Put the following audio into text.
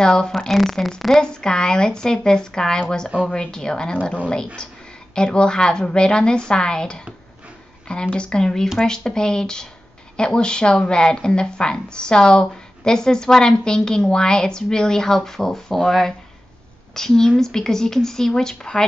So for instance, this guy, let's say this guy was overdue and a little late. It will have red on this side, and I'm just going to refresh the page. It will show red in the front. So this is what I'm thinking why it's really helpful for teams, because you can see which